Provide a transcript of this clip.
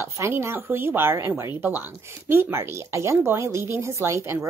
Finding out who you are and where you belong. Meet Marty, a young boy leaving his life in